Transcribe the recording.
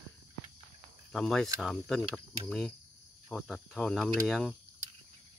ทำไว้3ต้นครับมุมนี้ พอตัดท่อน้ำเลี้ยง